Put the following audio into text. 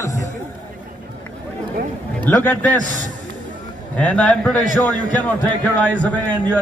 Look at this. And I'm pretty sure you cannot take your eyes away and you are.